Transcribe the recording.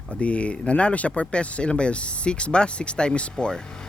O di, nanalo siya 4 pesos. Ilan ba yun? 6 ba? 6 times 4.